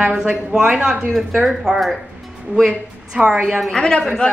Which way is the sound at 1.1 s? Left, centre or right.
Centre.